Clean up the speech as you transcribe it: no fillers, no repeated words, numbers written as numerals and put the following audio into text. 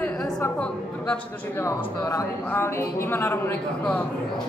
Svako drugačije doživljava ovo što radim, ali ima naravno nekih